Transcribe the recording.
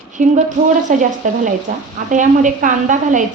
हिंग थोडासा जास्त घालायचा. आता यामध्ये कांदा घालायचा.